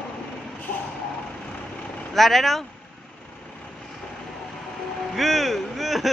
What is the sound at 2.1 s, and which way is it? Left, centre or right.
Speech, centre.